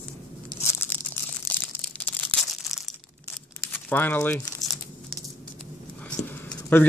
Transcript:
Finally, we've